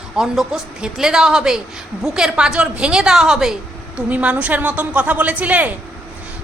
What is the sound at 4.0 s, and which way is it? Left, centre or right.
A woman's voice, right.